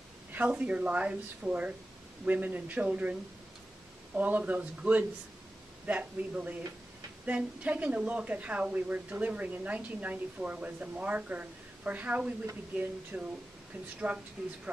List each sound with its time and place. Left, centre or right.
0.3 s a woman's voice: centre